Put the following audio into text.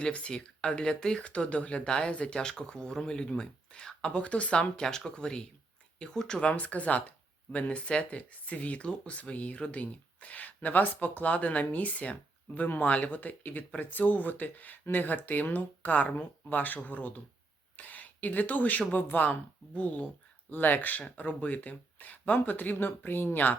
Для всіх, а для тих, хто доглядає за тяжкохворими людьми або хто сам тяжко хворіє. І хочу вам сказати, ви несете світло у своїй родині. На вас покладена місія вималювати і відпрацьовувати негативну карму вашого роду. І для того, щоб вам було легше робити, вам потрібно прийняти.